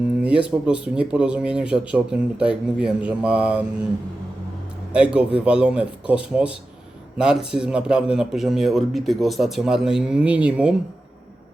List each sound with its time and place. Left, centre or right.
0.0 s a man's voice: centre
4.9 s a man's voice: centre